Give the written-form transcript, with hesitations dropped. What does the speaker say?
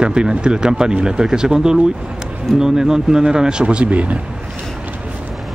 del campanile, perché secondo lui non era messo così bene.